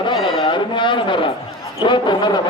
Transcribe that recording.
அருமையான மரம், சூப்பர் மரம்.